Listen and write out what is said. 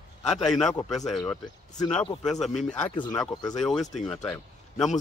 Hata inako pesa yoyote. Sinako pesa mimi, aki sinako pesa, you're wasting your time. Na.